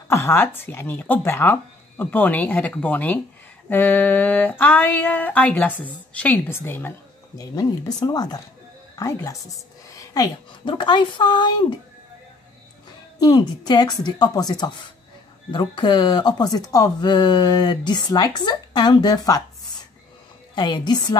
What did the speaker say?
A hat يعني قبعة، bonnet هذاك bonnet، eyeglasses شي يلبس دايما، دايما يلبس نواظر، eyeglasses. هيا دروك I find in the text the opposite of، دروك opposite of dislikes and fats. هيا.